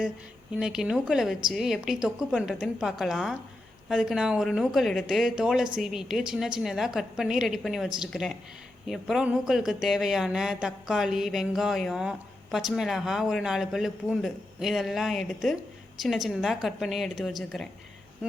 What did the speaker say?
இன்றைக்கி நூக்கலை வச்சு எப்படி தொக்கு பண்ணுறதுன்னு பார்க்கலாம். அதுக்கு நான் ஒரு நூக்கல் எடுத்து தோலை சீவிட்டு சின்ன சின்னதாக கட் பண்ணி ரெடி பண்ணி வச்சுருக்கிறேன். அப்புறம் நூக்கலுக்கு தேவையான தக்காளி, வெங்காயம், பச்சை மிளகாய், ஒரு 4 பல் பூண்டு இதெல்லாம் எடுத்து சின்ன சின்னதாக கட் பண்ணி எடுத்து வச்சுருக்கிறேன்.